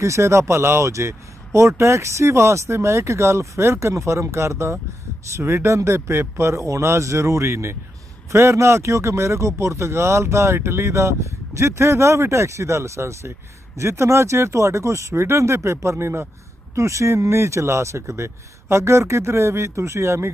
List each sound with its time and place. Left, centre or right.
0.0 s speech: right
5.4 s speech: right
5.7 s speech: right
16.7 s speech: right